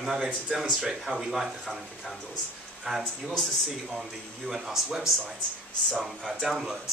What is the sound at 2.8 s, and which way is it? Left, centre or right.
Speech, centre.